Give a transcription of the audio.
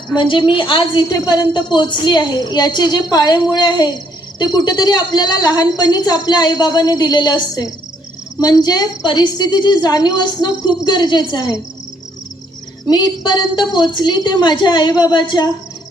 म्हणजे मी आज इथेपर्यंत पोचली आहे, याचे जे पाळेमुळे आहे ते कुठेतरी आपल्याला लहानपणीच आपल्या आईबाबाने दिलेले असते. म्हणजे परिस्थितीची जाणीव असणं खूप गरजेचं आहे. मी इथपर्यंत पोचली ते माझ्या आईबाबाच्या.